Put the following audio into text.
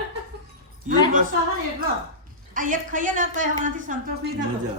એક મસ્ત આવે ને એટલો. આ એક ખાઈએ ને તો આનાથી સંતોષ નહીં થતો. મજા.